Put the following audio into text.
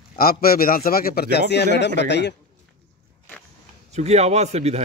आप विधानसभा के प्रत्याशी हैं मैडम, बताइए। चूंकि आवास से विधायक।